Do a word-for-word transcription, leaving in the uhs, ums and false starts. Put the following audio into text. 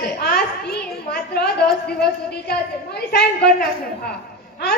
આ સ્કીમ માત્ર દસ દિવસ સુધી ચાલશે. મારી સાઈન કરી નાખો. હા.